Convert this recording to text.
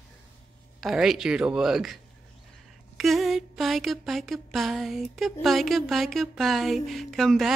All right, Doodlebug. Goodbye, goodbye, goodbye, goodbye, goodbye, goodbye. Come back.